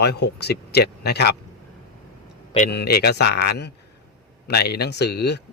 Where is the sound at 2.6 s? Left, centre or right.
Left.